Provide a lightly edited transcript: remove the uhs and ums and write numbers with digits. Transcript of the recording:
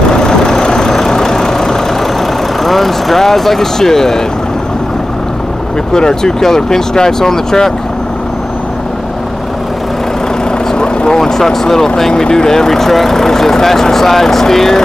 Runs, drives like it should. We put our two color pinstripes on the truck. It's Rollin'Truck's little thing we do to every truck. There's the passenger side steer.